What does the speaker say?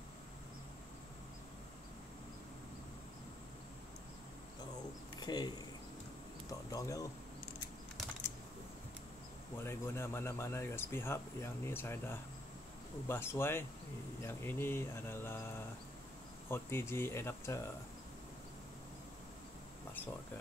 Okey, untuk dongle boleh guna mana-mana USB hub. Yang ni saya dah ubah suai. Yang ini adalah OTG adapter. Masuk ke.